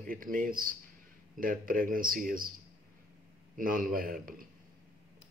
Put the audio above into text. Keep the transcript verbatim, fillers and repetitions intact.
It means that pregnancy is non-viable.